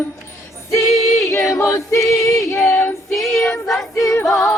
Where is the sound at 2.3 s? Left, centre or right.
Left.